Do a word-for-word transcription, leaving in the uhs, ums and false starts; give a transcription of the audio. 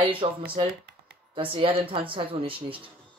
Auf Marcel, dass er den Tanz hat und ich nicht.